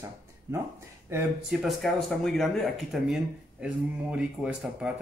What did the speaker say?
¿No? Si el pescado está muy grande, aquí también es muy rico esta parte.